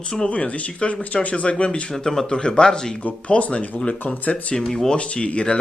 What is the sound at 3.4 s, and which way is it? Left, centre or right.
Speech, left.